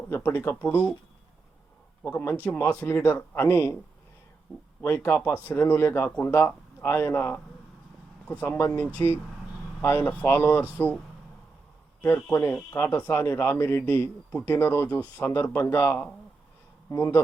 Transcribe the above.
ఎప్పటికప్పుడు ఒక మంచి మాస్ లీడర్ అని వైకాపా శ్రేణులే కాకుండా ఆయనకు సంబంధించి ఆయన ఫాలోవర్సు పేర్కొనే కాటసాని రామిరెడ్డి పుట్టినరోజు సందర్భంగా.